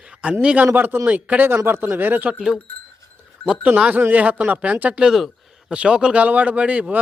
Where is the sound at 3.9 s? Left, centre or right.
Right.